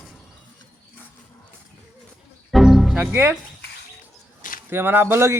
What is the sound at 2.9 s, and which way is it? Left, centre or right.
Speech, right.